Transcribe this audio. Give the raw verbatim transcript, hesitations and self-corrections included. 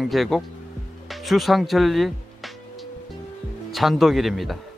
계곡 주상절리 잔도길입니다.